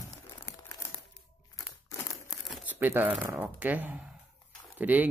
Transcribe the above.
Splitter, oke. Jadi